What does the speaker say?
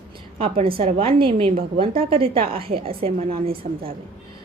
आपण सर्वांनी मी भगवंताकरिता आहे असे मनाने समजावे.